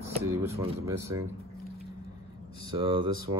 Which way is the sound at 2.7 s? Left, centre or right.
Centre.